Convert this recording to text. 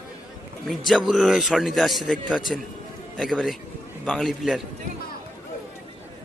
মির্জাপুরের হয়ে শট নিতে আসছে, দেখতে পাচ্ছেন একেবারে বাঙালি প্লেয়ার।